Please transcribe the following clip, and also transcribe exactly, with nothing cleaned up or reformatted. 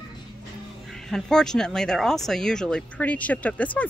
Unfortunately, they're also usually pretty chipped up. This one's